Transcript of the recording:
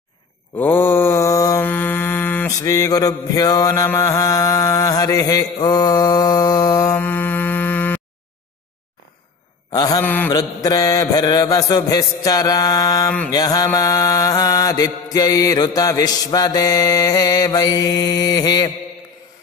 ॐ श्रीगुरुभ्यो नमः। हरिः ॐ। अहं रुद्रेभिर्वसुभिश्चराम्यहमादित्यैरुत विश्वदेवैः।